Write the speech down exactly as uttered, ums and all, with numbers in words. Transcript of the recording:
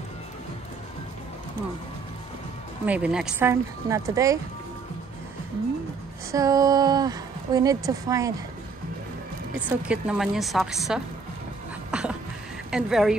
Hmm. Maybe next time, not today. So, we need to find. It's so cute naman yung socks, huh? And very